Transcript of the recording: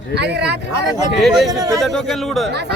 పెద్ద టోకెన్లు కూడా.